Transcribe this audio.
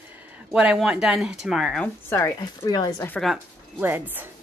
What I want done tomorrow. Sorry, I realized I forgot lids.